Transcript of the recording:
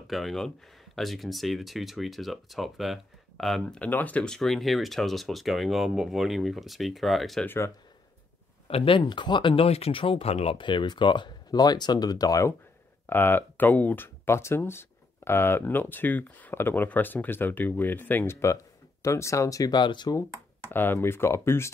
Going on. As you can see, the two tweeters up the top there. A nice little screen here which tells us what's going on, what volume we've got the speaker at, etc. And then quite a nice control panel up here. We've got lights under the dial, gold buttons. Not too, I don't want to press them because they'll do weird things, but don't sound too bad at all. We've got a boost.